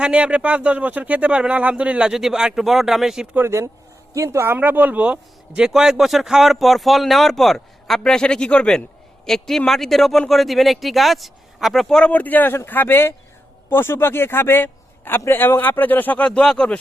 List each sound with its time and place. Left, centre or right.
0.0 s speech: centre
3.3 s speech: right; by 12.1 s centre
12.1 s a man's voice: left